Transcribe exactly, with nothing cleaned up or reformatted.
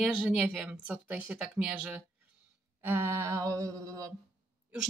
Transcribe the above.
Mierzy, nie wiem, co tutaj się tak mierzy. Eee, już.